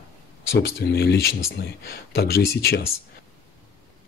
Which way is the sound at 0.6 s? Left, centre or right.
Left.